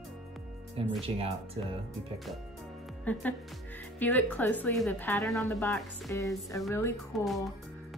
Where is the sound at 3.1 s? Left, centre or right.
Centre.